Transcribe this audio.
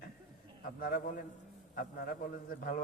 আপনারা বলেন যে ভালো।